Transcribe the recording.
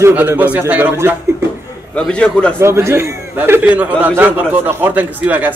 Boos yaa taageero ku dhah. Baabajee ku dhaaf. Baabajeen wuxuu dhahaa daan qabto dha qoortanka sii waa.